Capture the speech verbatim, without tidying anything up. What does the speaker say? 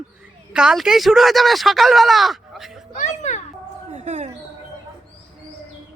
কালকেই শুরু হয়ে যাবে সকালবেলা।